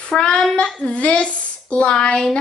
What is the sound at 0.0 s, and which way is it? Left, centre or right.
A child's voice, centre.